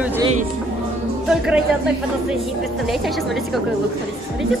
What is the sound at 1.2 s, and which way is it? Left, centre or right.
Speech, centre.